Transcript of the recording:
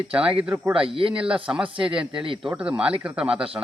ಚೆನ್ನಾಗಿದ್ರು ಕೂಡ ಏನೆಲ್ಲ ಸಮಸ್ಯೆ ಇದೆ ಅಂತೇಳಿ ಈ ತೋಟದ ಮಾಲೀಕರ ಹತ್ರ ಮಾತಾಡ್ಸೋಣ.